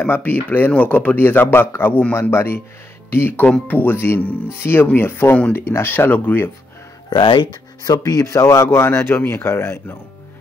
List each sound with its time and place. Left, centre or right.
0.0 s speech: left
2.3 s speech: left
7.8 s speech: left
8.6 s speech: left